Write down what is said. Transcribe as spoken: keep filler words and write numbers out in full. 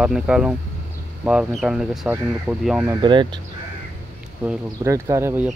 बाहर निकाला हूँ। बाहर निकालने के साथ इन लोग को दिया हूँ मैं ब्रेड, तो ये लोग ब्रेड खा रहे हैं भैया।